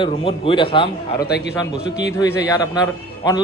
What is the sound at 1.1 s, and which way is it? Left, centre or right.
Speech, left.